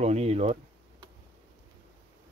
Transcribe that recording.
Coloniilor.